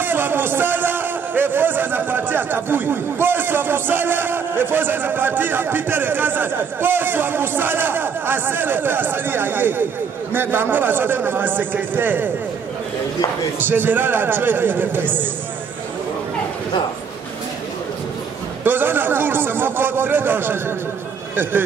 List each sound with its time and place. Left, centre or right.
0.0 s a man's voice: right
13.6 s a man's voice: right
18.6 s a man's voice: right